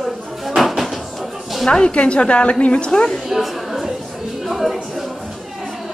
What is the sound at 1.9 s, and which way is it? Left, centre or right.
A woman's voice, left.